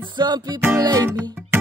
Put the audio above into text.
Some people hate me.